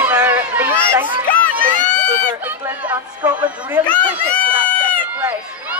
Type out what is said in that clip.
Lead over England and Scotland really pushing for that second place.